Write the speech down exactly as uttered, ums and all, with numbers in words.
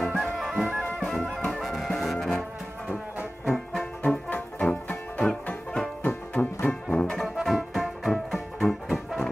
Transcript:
(no speech)